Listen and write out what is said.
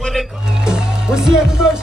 We see every verse.